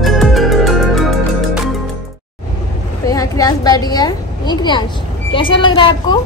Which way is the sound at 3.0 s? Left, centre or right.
Centre.